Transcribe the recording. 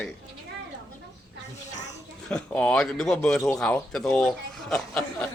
ไม่ได้หรอกมันต้องการเวลาที่จะ อ๋อจะนึกว่าเบอร์โทรเขาจะโทร